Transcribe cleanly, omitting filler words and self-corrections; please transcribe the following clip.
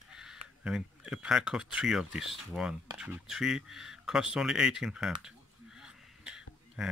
I mean, a pack of three of this, 1, 2, 3, cost only 18 pounds.